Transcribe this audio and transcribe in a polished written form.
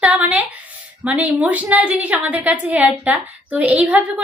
মানে মানে ইমোশনাল জিনিস আমাদের কাছে হেয়ারটা। তো এইভাবে।